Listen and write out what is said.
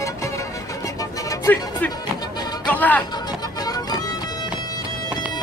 Sì, sì, Kalle!